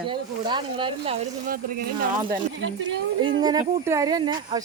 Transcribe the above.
കൂടെ ആണുങ്ങളാരില്ല, അവര് മാത്രം ഇങ്ങനെ. അതന്നെ, ഇങ്ങനെ കൂട്ടുകാർ തന്നെ.